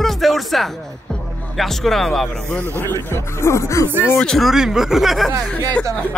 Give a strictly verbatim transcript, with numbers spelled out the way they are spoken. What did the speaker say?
Ikkita ursam. Yaxshi ko'raman baribir. O, uchiravering. Keyin aytaman.